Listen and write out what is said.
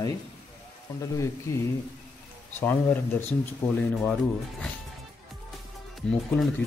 కొండలు ఎక్కి స్వామివారిని దర్శించుకోలేని వారు మొక్కులను.